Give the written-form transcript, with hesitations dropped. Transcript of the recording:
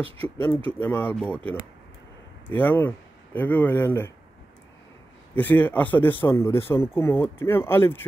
Just chook dem, chook dem all bout, yuh know. Yeah, man. Everywhere dem deh. Yuh see, a so di sun do. Di sun come out. Mi have olive tree.